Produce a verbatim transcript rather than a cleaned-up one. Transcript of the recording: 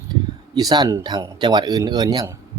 อีสานทางจังหวัดอื่นเอิ้นหยัง